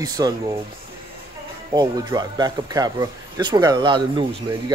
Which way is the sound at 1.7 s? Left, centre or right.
Centre.